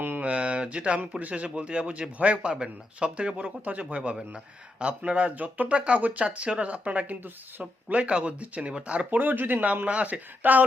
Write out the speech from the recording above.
যেটা আমি পরিশেষে বলতে যাবো যে ভয় পাবেন না, সব থেকে বড় কথা হচ্ছে ভয় পাবেন না। আপনারা যতটা কাগজ চাচ্ছে ওরা, আপনারা কিন্তু সবগুলোই কাগজ দিচ্ছেন। এবার তারপরেও যদি নাম না আসে তাহলে।